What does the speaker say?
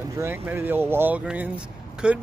Drink, maybe the old Walgreens. Could